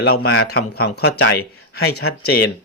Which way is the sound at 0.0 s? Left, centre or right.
Left.